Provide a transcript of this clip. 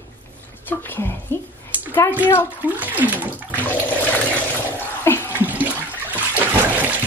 It's okay. You gotta get all clean.